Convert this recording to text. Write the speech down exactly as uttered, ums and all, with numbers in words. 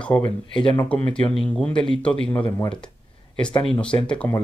Joven, ella no cometió ningún delito digno de muerte. Es tan inocente como.